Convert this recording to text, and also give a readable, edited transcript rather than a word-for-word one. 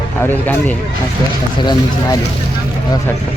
Average कांदे आहे मस्त, सगळ्या मिक्स आले.